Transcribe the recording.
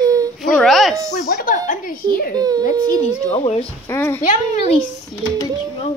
For us. Wait, what about under here? Let's see these drawers. We haven't really seen the drawers.